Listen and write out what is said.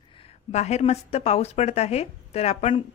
बाहेर मस्त पाऊस पडत आहे, तर आपण.